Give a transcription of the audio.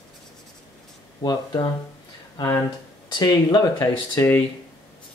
Work done, and T, lowercase t,